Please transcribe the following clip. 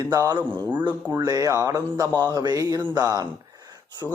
இருந்தாலும் உள்ளுக்குள்ளே ஆனந்தமாகவே இருந்தான்.